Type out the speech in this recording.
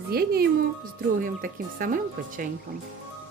З'єднуємо з другим таким самим печеньком.